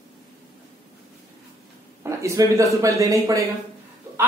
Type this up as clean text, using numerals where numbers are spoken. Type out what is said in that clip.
है ना, इसमें भी 10 रुपए देना ही पड़ेगा। तो।